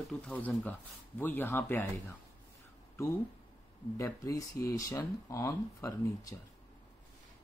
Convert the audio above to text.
2000 का, वो यहाँ पे आएगा to depreciation on furniture.